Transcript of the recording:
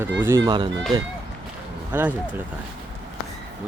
오줌이 마렸는데 화장실 들렸다.